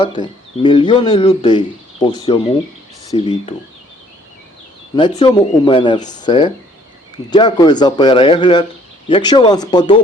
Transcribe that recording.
Мільйони людей по всьому світу. На цьому у мене все. Дякую за перегляд. Якщо вам сподобалося,